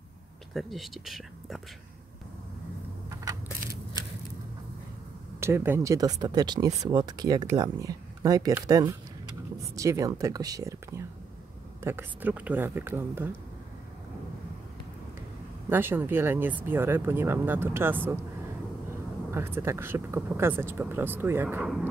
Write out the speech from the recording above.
43. Dobrze. Czy będzie dostatecznie słodki jak dla mnie? Najpierw ten z 9 sierpnia. Tak struktura wygląda. Nasion wiele nie zbiorę, bo nie mam na to czasu, a chcę tak szybko pokazać po prostu, jak